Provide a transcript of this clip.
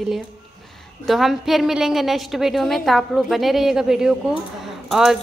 लिए। तो हम फिर मिलेंगे नेक्स्ट वीडियो में, तो आप लोग बने रहिएगा वीडियो को और।